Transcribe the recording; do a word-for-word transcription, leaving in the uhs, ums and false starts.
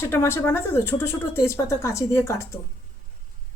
সেটা মাসে বানাতো তো ছোটো ছোটো তেজপাতা কাঁচি দিয়ে কাটতো।